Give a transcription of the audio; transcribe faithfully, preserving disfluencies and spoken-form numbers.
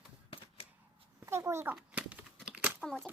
그리고 이거. 이건 뭐지?